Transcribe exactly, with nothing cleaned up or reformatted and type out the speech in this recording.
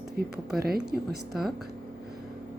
Дві попередні, ось так.